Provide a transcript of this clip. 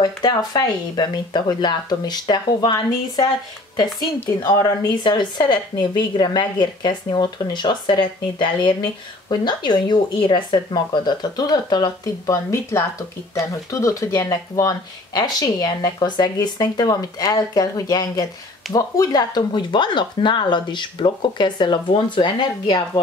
Vagy te a fejébe, mint ahogy látom, és te hová nézel, te szintén arra nézel, hogy szeretnél végre megérkezni otthon, és azt szeretnéd elérni, hogy nagyon jó érezed magadat. A tudatalattidban mit látok itten, hogy tudod, hogy ennek van esélye ennek az egésznek, de valamit el kell, hogy engedd. Úgy látom, hogy vannak nálad is blokkok ezzel a vonzó energiával.